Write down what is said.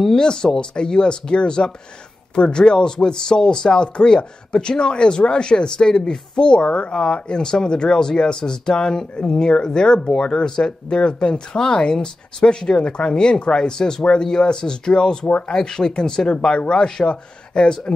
Missiles. A U.S. gears up for drills with Seoul, South Korea. But you know, as Russia has stated before, in some of the drills the U.S. has done near their borders, that there have been times, especially during the Crimean crisis, where the U.S.'s drills were actually considered by Russia as